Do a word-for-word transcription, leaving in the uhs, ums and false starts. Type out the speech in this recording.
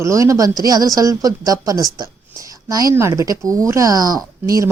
ಚಲೋ ಏನೋ ಬಂತು ರೀ, ಆದ್ರೆ ಸ್ವಲ್ಪ ದಪ್ಪ ಅನ್ನಿಸ್ತು. ನಾ ಏನು ಮಾಡಿಬಿಟ್ಟೆ, ಪೂರಾ ನೀರು.